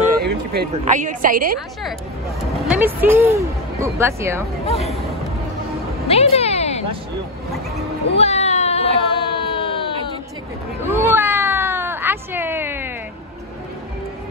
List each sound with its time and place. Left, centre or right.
0.0 s speech: right
2.7 s speech: centre
4.6 s speech: left
6.0 s a sound: left
8.1 s baby cry: left
10.8 s a sound: centre